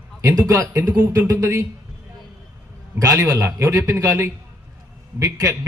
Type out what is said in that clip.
ఎందుకు ఊగుతుంటుంది అది? గాలి వల్ల. ఎవరు చెప్పింది గాలి? బిగ్.